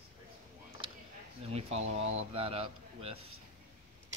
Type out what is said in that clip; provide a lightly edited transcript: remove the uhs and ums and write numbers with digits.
Then we follow all of that up with